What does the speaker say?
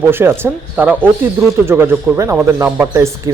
বসে আছেন তারা অতি দ্রুত যোগাযোগ করবেন। আমাদের নাম্বারটা স্ক্রিনে।